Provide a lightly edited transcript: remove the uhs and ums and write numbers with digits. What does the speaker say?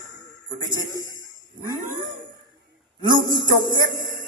คุณพิชิต ลูกอีจงเย็บ